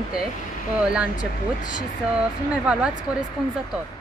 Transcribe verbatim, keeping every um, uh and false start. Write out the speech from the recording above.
La început și să fim evaluați corespunzător.